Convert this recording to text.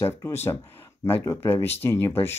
Артузом могло провести небольшой.